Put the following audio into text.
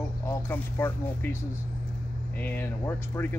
All comes apart in little pieces, and it works pretty